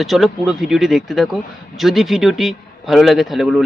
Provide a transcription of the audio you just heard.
তো চলো পুরো ভিডিওটি দেখতে থাকো। যদি ভিডিওটি ভালো লাগে তাহলে বলো।